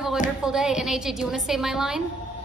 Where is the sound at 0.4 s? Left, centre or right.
Centre.